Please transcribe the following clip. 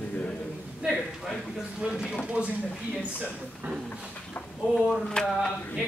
Negative, right? Because it will be opposing the P itself. Or.